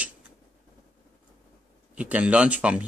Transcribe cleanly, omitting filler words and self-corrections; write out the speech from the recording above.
You can launch from